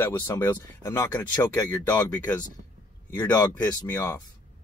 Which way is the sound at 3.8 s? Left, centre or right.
Centre.